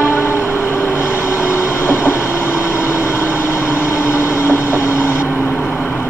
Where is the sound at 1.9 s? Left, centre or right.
Left.